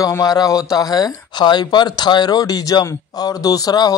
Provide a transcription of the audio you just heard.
हमारा होता है हाइपरथायरॉयडिज्म और दूसरा।